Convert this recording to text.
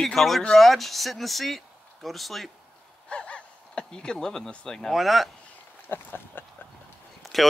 You go to the garage, sit in the seat, go to sleep. You can live in this thing now. Why not? Okay,